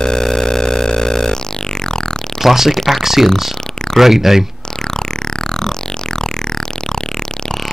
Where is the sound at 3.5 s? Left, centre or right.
Left.